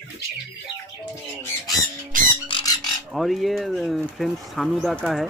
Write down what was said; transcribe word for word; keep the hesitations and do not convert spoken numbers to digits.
और ये फ्रेंड्स सानुदा का है।